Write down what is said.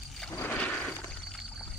(no speech)